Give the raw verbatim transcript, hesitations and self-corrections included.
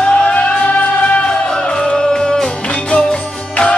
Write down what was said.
We go.